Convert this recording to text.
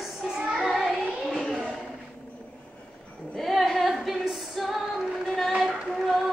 Like me. And there have been some that I've grown.